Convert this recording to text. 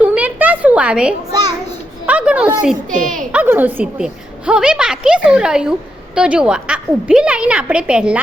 ઉમેરતા શું આવે? 69. 69. હવે બાકી શું રહ્યું? તો જુઓ, આ ઊભી લાઈન આપણે પહેલા.